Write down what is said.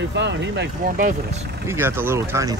New phone. He makes more than both of us. He got the little tiny.